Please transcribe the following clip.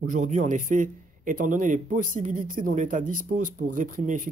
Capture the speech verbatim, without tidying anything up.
Aujourd'hui, en effet, étant donné les possibilités dont l'État dispose pour réprimer.